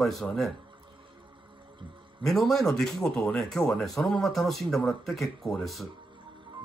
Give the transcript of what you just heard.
バイスはね、目の前の出来事をね、今日はね、そのまま楽しんでもらって結構です。